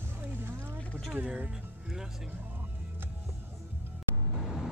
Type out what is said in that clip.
What'd you get, Eric? Nothing.